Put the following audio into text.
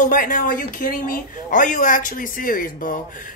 Right now? Are you kidding me? Are you actually serious, bro?